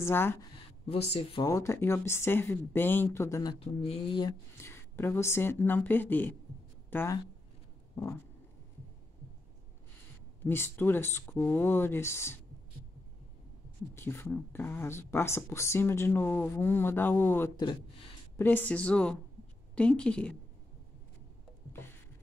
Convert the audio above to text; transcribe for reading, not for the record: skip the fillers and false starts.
Você volta e observe bem toda a anatomia pra você não perder, tá? Ó. Mistura as cores. Aqui foi um caso. Passa por cima de novo, uma da outra. Precisou? Tem que ir.